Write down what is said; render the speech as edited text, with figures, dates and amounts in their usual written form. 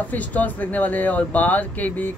काफ़ी स्टॉल्स लगने वाले हैं और बाहर के भी।